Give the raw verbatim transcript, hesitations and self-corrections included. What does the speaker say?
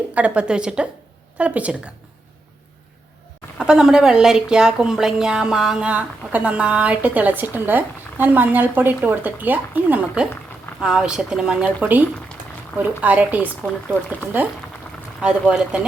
അടുപ്പത്ത് വെച്ചിട്ട് തിളപ്പിച്ചെടുക്കാം. അപ്പം നമ്മുടെ വെള്ളരിക്ക, കുമ്പളങ്ങ, മാങ്ങ ഒക്കെ നന്നായിട്ട് തിളച്ചിട്ടുണ്ട്. ഞാൻ മഞ്ഞൾപ്പൊടി ഇട്ട് കൊടുത്തിട്ടില്ല. ഇനി നമുക്ക് ആവശ്യത്തിന് മഞ്ഞൾപ്പൊടി ഒരു അര ടീസ്പൂൺ ഇട്ട് കൊടുത്തിട്ടുണ്ട്. അതുപോലെ തന്നെ.